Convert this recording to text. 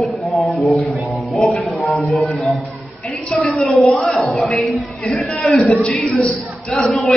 Along, walking along, walking along, walking along. And he took a little while. I mean, who knows that Jesus doesn't always